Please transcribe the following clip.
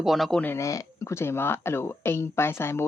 ပေါ့နော်ကိုအနေနဲ့အခုချိန်မှာအဲ့လိုအိမ်ပိုင်ဆိုင်ဖို့။